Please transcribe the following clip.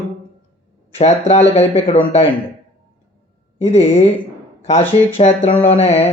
క్షేత్రాలు కలిపి ఇక్కడ ఉంటాయండి. ఇది కాశీ క్షేత్రంలోనే.